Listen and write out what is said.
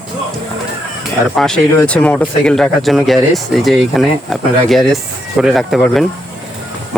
আর পাশেই রয়েছে মোটরসাইকেল রাখার জন্য গ্যারেজ। এই যে এখানে আপনারা গ্যারেজ করে রাখতে পারবেন।